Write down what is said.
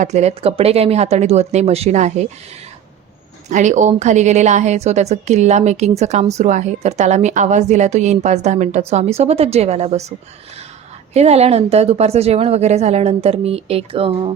घातलेले आहेत. कपडे काही मी हाताने धुवत नाही, मशीन आहे. आणि ओम खाली गेलेला आहे, सो त्याचं किल्ला मेकिंगचं काम सुरू आहे, तर त्याला मी आवाज दिला, तो येईन 5-10 मिनटात. सो आम्ही सोबतच जेवायला बसू. हे झाल्यानंतर, दुपारचं जेवण वगैरे झाल्यानंतर मी एक